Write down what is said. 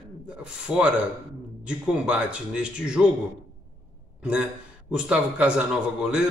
Fora de combate neste jogo, né? Gustavo Casanova, goleiro.